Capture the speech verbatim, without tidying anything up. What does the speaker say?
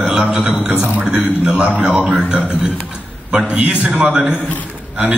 ಎಲ್ಲರ ಜೊತೆಗೂ ಕೆಲಸ ಮಾಡಿದೀವಿ, ಇದನ್ನೆಲ್ಲರಿಗೂ ಯಾವಾಗಲೂ ಹೇಳ್ತಾ ಇರ್ತೀವಿ. ಬಟ್ ಈ ಸಿನಿಮಾದಲ್ಲಿ ನಾನು.